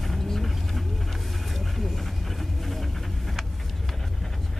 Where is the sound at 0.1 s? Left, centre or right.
Centre.